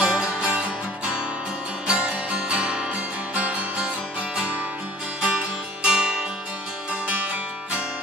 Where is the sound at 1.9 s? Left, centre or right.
Right.